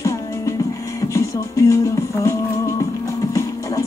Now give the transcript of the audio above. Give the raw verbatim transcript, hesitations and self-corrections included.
She's so beautiful. And I.